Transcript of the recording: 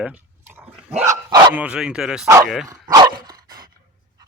Może interesuje.